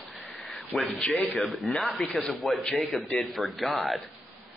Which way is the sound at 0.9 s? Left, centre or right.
Centre.